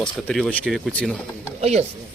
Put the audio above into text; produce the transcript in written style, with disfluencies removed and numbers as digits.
Ласка, тарілочки в яку ціну? А я знаю.